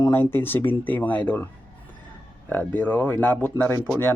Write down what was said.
1970 mga idol. Pero inabot na rin po niya.